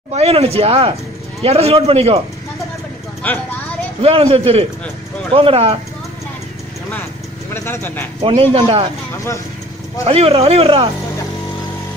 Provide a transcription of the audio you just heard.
பையன் நினைச்சியா? Address note பண்ணிக்கோ. விவேகானந்தர் தெரு. போங்கடா. ஒன்னையும் தாண்டா. வழி விடுறா, வழி விடுறா.